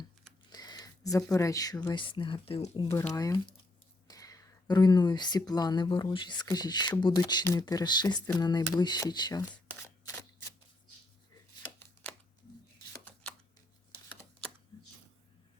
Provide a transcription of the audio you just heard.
Заперечую весь негатив, убираю. Руйную всі плани ворожі. Скажіть, що будуть чинити рашисти на найближчий час?